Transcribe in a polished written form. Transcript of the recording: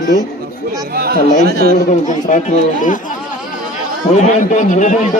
Lines కూడా కొంచెం cross చేయండి. OBN team.